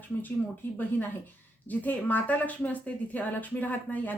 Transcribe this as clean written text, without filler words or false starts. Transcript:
लक्ष्मीची मोठी बहीण आहे. जिथे माता लक्ष्मी असते तिथे अलक्ष्मी राहत नाही. आणि